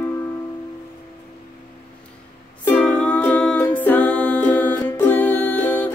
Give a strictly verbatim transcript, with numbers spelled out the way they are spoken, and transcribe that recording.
Song sung blue.